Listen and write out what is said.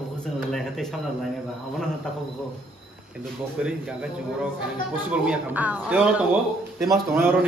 Chwng rwlaikha tei samna rwlainai ba, obono hwn takhuk bukhuk. Kintu bo kwrwi hingkha hingkhe chwng oro khainani possible wngya kha. Tei oro tongo, tei mas tongnai oro.